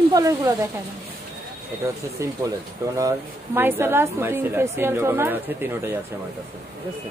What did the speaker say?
সিম্পলের গুলো দেখায় না। এটা হচ্ছে সিম্পলের toner, micellar, soothing facial toner আছে, তিনোটাই আছে আমার কাছে, ঠিক আছে।